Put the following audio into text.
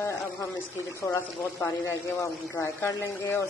अब हम इसकी जो थोड़ा सा बहुत पानी रह गया वो हम ड्राई कर लेंगे और।